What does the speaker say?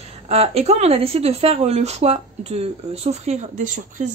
Et comme on a décidé de faire le choix de s'offrir des surprises.